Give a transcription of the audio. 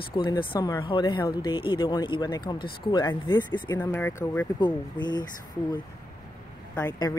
School in the summer, how the hell do they eat? They only eat when they come to school. And this is in America where people waste food like every